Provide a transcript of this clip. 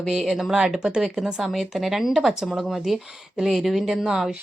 നമ്മൾ അടുപ്പത്ത് വെക്കുന്ന സമയത്ത് തന്നെ 2 പച്ചമുളക് മതി. ഇതിൽ എരിവിന്റെ ഒന്നും ആവശ്യം.